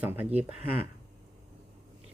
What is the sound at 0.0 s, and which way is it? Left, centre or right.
Speech, centre.